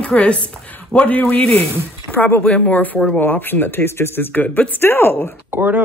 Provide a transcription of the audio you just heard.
Crisp, what are you eating? Probably a more affordable option that tastes just as good, but still. Gourdo